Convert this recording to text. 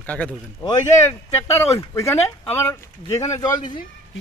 কাকে ধরবেন? ওই যে ট্রাক্টর ওইখানে আমার যেখানে জল দিছি।